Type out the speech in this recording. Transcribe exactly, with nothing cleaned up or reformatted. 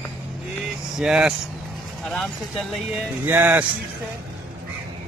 Yes. आराम से चल रही है। यस।